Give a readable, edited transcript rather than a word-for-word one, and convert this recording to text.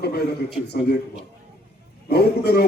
బయటకు వచ్చింది సంజయ్ కుమార్ నవ్వుకుంటూ.